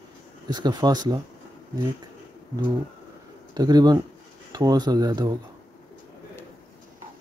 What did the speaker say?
इसका फासला 1 2 तकरीबन थोड़ा सा ज़्यादा होगा।